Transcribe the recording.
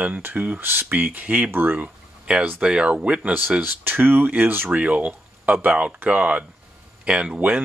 To speak Hebrew, as they are witnesses to Israel about God. And when